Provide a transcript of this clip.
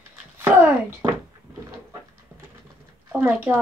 Third. Oh my god.